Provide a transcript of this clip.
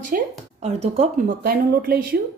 છે. અડધો કપ મકાઈનો લોટ લઈશું.